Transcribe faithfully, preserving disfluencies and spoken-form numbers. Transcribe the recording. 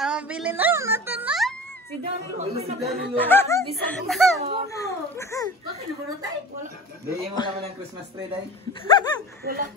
Mabili na na tanan. Si Daryl, si Daryl. Bisag isa. Bakit naman tayo? Di mo naman ang Christmas tree, day. Wala.